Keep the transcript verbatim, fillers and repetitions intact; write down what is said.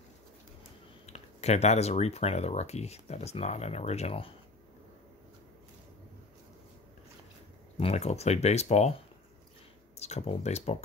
Okay, that is a reprint of the rookie. That is not an original. Michael played baseball. There's a couple of baseball